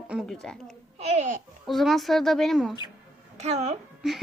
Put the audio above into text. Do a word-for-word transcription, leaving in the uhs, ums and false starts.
Mu güzel? Evet. O zaman sarı da benim olsun. Tamam.